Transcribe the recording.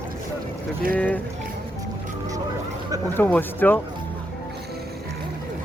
여기 엄청 멋있죠?